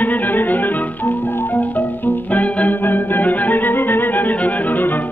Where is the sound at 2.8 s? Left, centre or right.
Left.